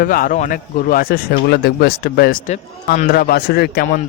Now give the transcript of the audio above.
আরও অনেক গরু আছে, সেগুলো দেখবো step by step. Andhra বাছুরের কেমন।